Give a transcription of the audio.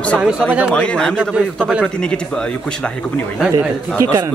हामी सबैजना होइन, हामीले तपाईँप्रति नेगेटिभ यो क्वेसन राखेको पनि होइन। के कारण?